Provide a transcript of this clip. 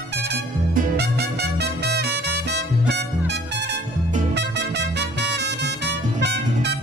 (no speech)